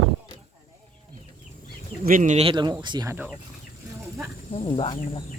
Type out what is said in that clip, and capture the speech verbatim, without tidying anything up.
เว้นนี่ได้เฮ็ดละโงกสี่ห้าดอก นี่บานมันละ